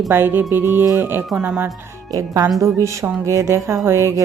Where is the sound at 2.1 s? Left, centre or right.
Right.